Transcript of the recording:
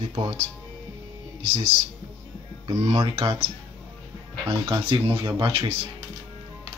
Port. This is your memory card, and you can still remove your batteries.